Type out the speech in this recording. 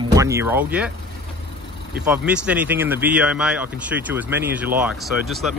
1 year old yet. If I've missed anything in the video, mate, I can shoot you as many as you like. So just let me